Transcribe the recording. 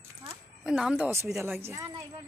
ওই নামতে অসুবিধা লাগছে। না না, এবার।